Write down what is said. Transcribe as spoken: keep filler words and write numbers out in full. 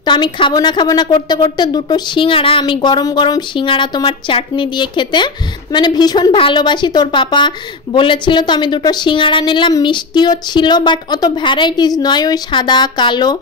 তো আমি খাবো না খাবো না করতে করতে দুটো সিঙাড়া, আমি গরম গরম সিঙাড়া তোমার চাটনি দিয়ে খেতে মানে ভীষণ ভালোবাসি, তোর পাপা বলেছিল, তো আমি দুটো সিঙাড়া নিলাম। মিষ্টিও ছিল, বাট অত ভ্যারাইটিস নয়, ওই সাদা কালো।